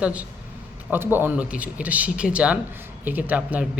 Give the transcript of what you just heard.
অথবা অন্য কিছু, এটা শিখে যান। এক্ষেত্রে আপনার।